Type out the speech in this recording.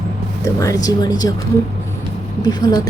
তোমার জীবনে যখন বিফলতা।